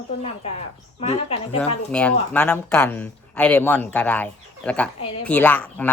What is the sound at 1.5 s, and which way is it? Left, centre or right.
Speech, centre.